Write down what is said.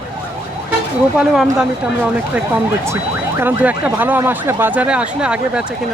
রূপালু আমদানিটা আমরা অনেকটাই কম দেখছি, কারণ দু একটা ভালো আম আসলে বাজারে আসলে আগে বেচা কিনা।